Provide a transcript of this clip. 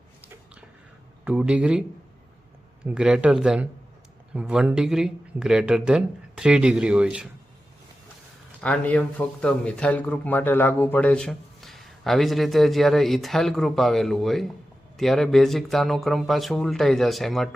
2 degree greater than 1 degree greater than 3 degree હોય છે. આ નિયમ ફક્ત મિથાઇલ ગ્રુપ માટે લાગુ પડે છે. આવી જ રીતે જ્યારે ઇથાઇલ ગ્રુપ આવેલું હોય ત્યારે બેઝિકતાનો ક્રમ પાછો ઉલટાઈ જશે. એમાં.